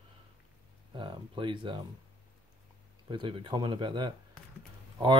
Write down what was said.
Please leave a comment about that. I